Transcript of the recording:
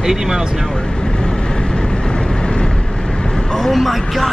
80 miles an hour. Oh my God.